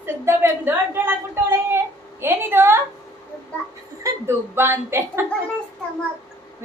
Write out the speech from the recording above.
ಸುದ್ದ ಬೇಕು, ದೊಡ್ಡಳಾಗ್ಬಿಟ್ಟವಳೆ. ಏನಿದು? ದುಬ್ಬ ಅಂತೆ.